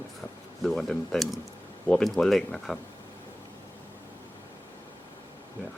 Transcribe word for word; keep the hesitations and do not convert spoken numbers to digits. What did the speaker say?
ครับดูกันเต็มๆหัวเป็นหัวเหล็กนะครับ